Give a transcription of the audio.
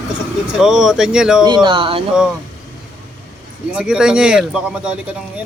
Tusok dun sa Oo, Tanyel, oo. Hindi na, ano. Oo. Sige, Ingat ka, Tanyel. Baka madali ka ng.